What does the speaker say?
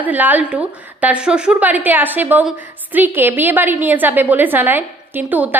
লালটু তার শ্বশুর বাড়িতে আসে এবং স্ত্রীকে বিয়ে বাড়ি নিয়ে যাবে বলে জানায়, কিন্তু তার